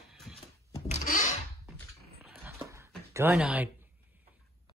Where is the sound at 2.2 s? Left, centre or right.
Centre.